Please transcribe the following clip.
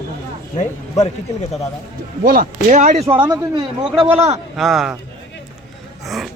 नाही. बरं, कितीला घेता दादा? बोला, हे आडी सोडा ना तुम्ही, मोकळं बोला. हा.